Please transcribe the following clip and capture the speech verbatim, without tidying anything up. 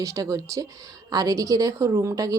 চেষ্টা করছে। আর এদিকে দেখো রুমটা।